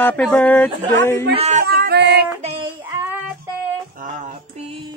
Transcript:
Happy birthday! Happy birthday, ate! Happy.